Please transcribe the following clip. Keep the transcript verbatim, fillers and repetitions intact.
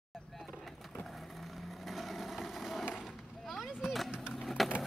I wanna see.